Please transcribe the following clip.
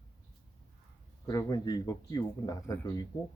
그리고 이제 이거 끼우고 나사 조이고.